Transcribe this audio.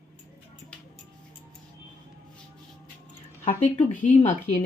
হাতে একটু ঘি মাখিয়ে।